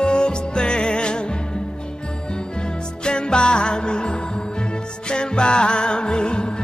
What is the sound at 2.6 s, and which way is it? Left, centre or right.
Music, left.